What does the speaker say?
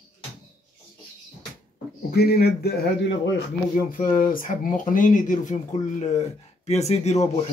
وكاينين هادو الا بغاو يخدموا بهم في صحاب مقنين، يديروا فيهم كل pièce يديروها بوحدها.